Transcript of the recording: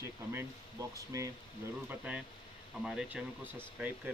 Comment box में ज़रूर बताएं। हमारे चैनल को सब्सक्राइब करें।